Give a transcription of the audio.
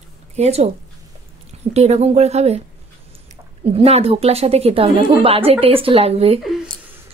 খেয়েছো? একটু এরকম করে খাবে না, ধোকলার সাথে খেতে হবে না, খুব বাজে টেস্ট লাগবে।